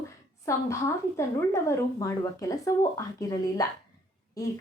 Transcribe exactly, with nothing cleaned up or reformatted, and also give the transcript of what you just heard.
ಸಂಭಾವಿತನುಳ್ಳವರು ಮಾಡುವ ಕೆಲಸವೂ ಆಗಿರಲಿಲ್ಲ. ಈ.